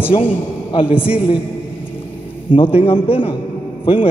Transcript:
Al decirle: no tengan pena. Fue un